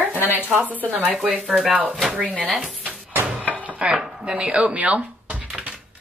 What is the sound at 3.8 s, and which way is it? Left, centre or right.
Speech, right.